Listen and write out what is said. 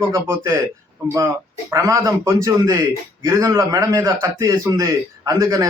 పోతే ప్రమాదం పొంచి ఉంది. గిరిజనుల మెడ మీద కత్తి వేసింది. అందుకనే.